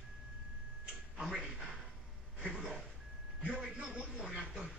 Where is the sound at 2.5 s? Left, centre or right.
Centre.